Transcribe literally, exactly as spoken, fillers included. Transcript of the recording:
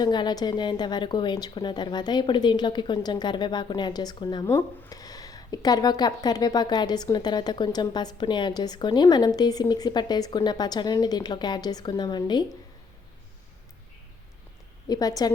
Colour change అయ్యేంత వరకు వేయించుకున్న తర్వాత ఇప్పుడు దీంట్లోకి కొంచెం కరివేపాకుని యాడ్ చేసుకుందాము. కరివేపాకు కరివేపాకు యాడ్ చేసుకున్న తర్వాత కొంచెం పసుపుని యాడ్ చేసుకొని మనం తీసి మిక్సీ పట్టేసుకున్న పచ్చడిని దీంట్లోకి యాడ్ చేసుకుందామండి. ఈ పచ్చడి.